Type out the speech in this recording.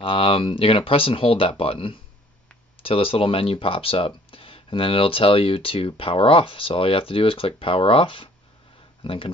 You're going to press and hold that button till this little menu pops up, and then it'll tell you to power off. So all you have to do is click power off and then